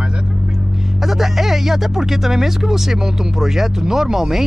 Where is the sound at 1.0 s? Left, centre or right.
Centre.